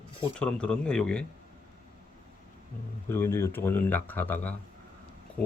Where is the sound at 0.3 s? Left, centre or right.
Centre.